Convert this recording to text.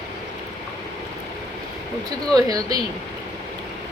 Which should go healthy.